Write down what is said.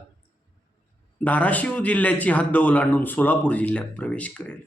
धाराशिव जिल्ह्याची हद्द ओलांडून सोलापूर जिल्ह्यात प्रवेश करेल.